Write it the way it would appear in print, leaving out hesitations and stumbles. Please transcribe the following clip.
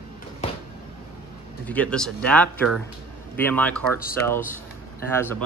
If you get this adapter, BMIKart sells, it has a